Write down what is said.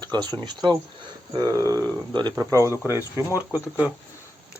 Така суміш трав. Далі приправа до корейської моркви така.